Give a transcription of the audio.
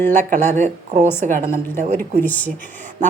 Colour cross കാണുന്നുണ്ട്, ഒരു കുരിശ്.